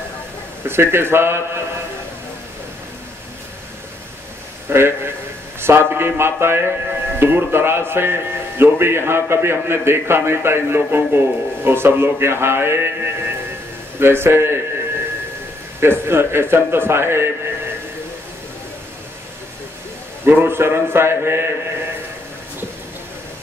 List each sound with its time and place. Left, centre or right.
0.7 s a man's voice: right
4.6 s a man's voice: right
15.8 s a man's voice: right
20.2 s a man's voice: right